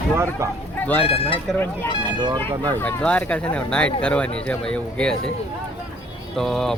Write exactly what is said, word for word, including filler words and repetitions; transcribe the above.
Dwarka. Dwarka night કરવાની છે? દ્વારકા નહીં. ભાઈ, દ્વારકા છે ને નાઇટ કરવાની છે ભાઈ, એવું કહે છે. તો.